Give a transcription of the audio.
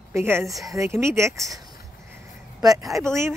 Because they can be dicks. But I believe